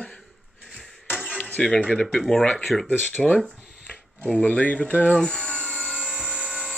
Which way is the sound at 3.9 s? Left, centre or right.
Left.